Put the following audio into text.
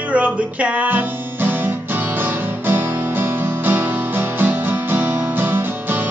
Of the cat.